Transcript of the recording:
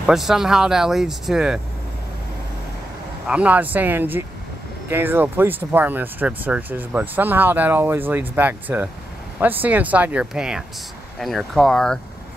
But somehow that leads to, I'm not saying Gainesville Police Department strip searches, but somehow that always leads back to, let's see inside your pants and your car.